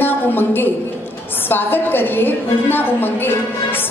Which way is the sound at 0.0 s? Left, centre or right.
Left.